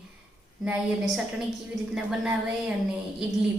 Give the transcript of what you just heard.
નારિયેળની ચટણી કેવી રીતના બનાવે અને ઈડલી.